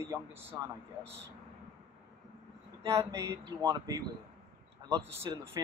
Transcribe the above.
The youngest son, I guess. But Dad made you want to be with him. I love to sit in the